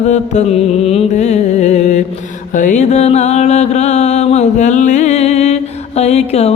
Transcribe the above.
ತಂದೆ. ಐದನಾಳ ಗ್ರಾಮದಲ್ಲಿ ಐಕ್ಯ.